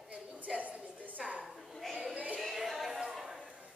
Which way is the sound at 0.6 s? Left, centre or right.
Right.